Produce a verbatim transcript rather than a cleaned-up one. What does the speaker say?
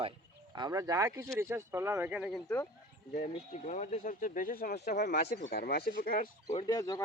আমরা যা কিছু রিসার্চ করলাম এখানে কিন্তু যে মিষ্টি কুমড়োর মধ্যে সবচেয়ে বেশি সমস্যা হয় মাছি পোকার। মাছি পোকার স্পোর দেওয়া যখন।